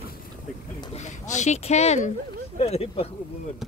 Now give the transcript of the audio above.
Chicken.